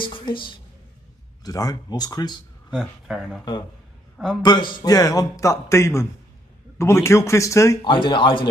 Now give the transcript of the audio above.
Chris? I don't know. What's Chris? Fair enough. But yeah, I'm that demon. The one that killed Chris T. I don't know.